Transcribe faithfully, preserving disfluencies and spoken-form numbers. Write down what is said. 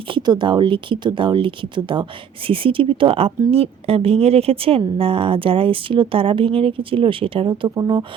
লিখিত দাও, লিখিত দাও, লিখিত দাও। সিসিটিভি তো আপনি ভেঙে রেখেছেন না যারা এসেছিলো তারা ভেঙে রেখেছিল, সেটারও তো কোনো।